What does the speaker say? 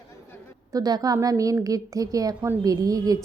তো দেখো আমরা মেন গেট থেকে এখন বেরিয়ে গেছি।